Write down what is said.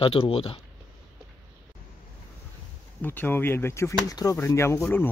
Lato ruota. Buttiamo via il vecchio filtro, prendiamo quello nuovo.